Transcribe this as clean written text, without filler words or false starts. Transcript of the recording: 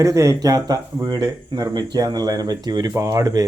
തേക്കാത്ത വീട് നിർമ്മിക്കുക എന്നുള്ളതിനെ പറ്റി ഒരുപാട് പേര്.